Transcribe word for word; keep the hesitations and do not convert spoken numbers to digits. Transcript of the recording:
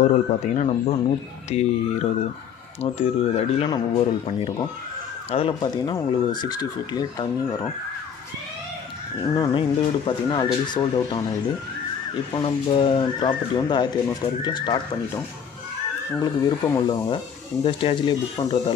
Borewell பார்த்தீங்கன்னா நம்ம நூற்றி இருபது நூற்றி இருபது அடியில் நம்ம போர்வெல் பண்ணியிருக்கோம். அதில் பார்த்தீங்கன்னா உங்களுக்கு சிக்ஸ்டி ஃபீட்லேயே தண்ணி வரும். இன்னொன்று, இந்த வீடு பார்த்தீங்கன்னா already sold out ஆன வீடு. இப்போ நம்ம ப்ராப்பர்ட்டி வந்து ஆயிரத்தி இரநூறு ஸ்கொயர் ஃபீட்டில் ஸ்டார்ட் பண்ணிட்டோம். உங்களுக்கு விருப்பம் உள்ளவங்க இந்த ஸ்டேஜ்லேயே புக் பண்ணுறதால.